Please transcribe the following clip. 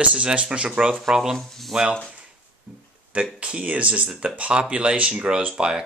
This is an exponential growth problem. Well, the key is that the population grows by a